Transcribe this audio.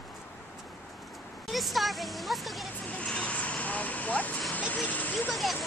It is starving. We must go get it something to eat. What? Bigwig, you go get